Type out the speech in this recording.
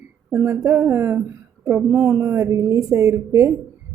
அது மாதிரி தான் ப்ரொமோ ஒன்று ரிலீஸ் ஆகிருக்கு.